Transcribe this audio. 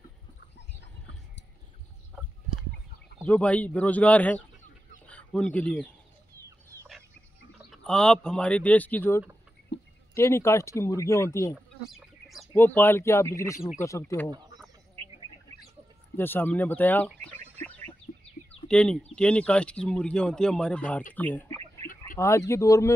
जो भाई बेरोज़गार हैं उनके लिए आप हमारे देश की जो टेनी कास्ट की मुर्गियाँ होती हैं वो पाल के आप बिजनेस शुरू कर सकते हो। जैसा हमने बताया, टेनी कास्ट की जो मुर्गियाँ होती है हमारे भारत की है। आज के दौर में।